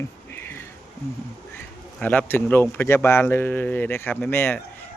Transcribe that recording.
มารับถึงโรงพยาบาลเลยนะครับแม่แม่